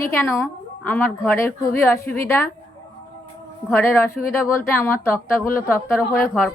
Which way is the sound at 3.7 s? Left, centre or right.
Centre.